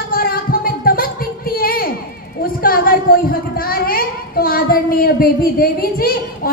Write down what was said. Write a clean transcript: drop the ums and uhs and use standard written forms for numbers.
और आंखों में दमक दिखती है, उसका अगर कोई हकदार है तो आदरणीय बेबी देवी जी।